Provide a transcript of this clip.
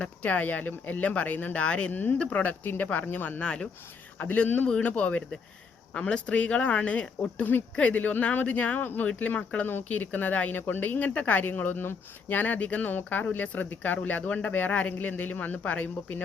Product ആയാലും എല്ലാം പറയുന്നുണ്ട്. ആരെന്ത് പ്രൊഡക്റ്റിന്റെ പറഞ്ഞ് വന്നാലും അതിലൊന്നും വീണ് പോവരുത്. നമ്മൾ സ്ത്രീകളാണ് ഒട്ടുമിക്ക ഇതിൽ. ഒന്നാമത് ഞാൻ വീട്ടിൽ മക്കളെ നോക്കിയിരിക്കുന്നത് അതിനെ കൊണ്ട് ഇങ്ങനത്തെ കാര്യങ്ങളൊന്നും ഞാൻ അധികം നോക്കാറില്ല, ശ്രദ്ധിക്കാറില്ല. അതുകൊണ്ട് വേറെ ആരെങ്കിലും എന്തെങ്കിലും വന്ന് പറയുമ്പോൾ പിന്നെ.